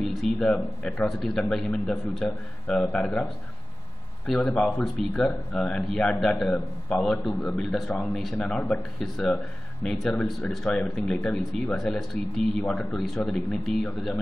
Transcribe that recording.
We'll see the atrocities done by him in the future paragraphs. He was a powerful speaker and he had that power to build a strong nation and all, but his nature will destroy everything later. We'll see. Versailles Treaty, he wanted to restore the dignity of the German.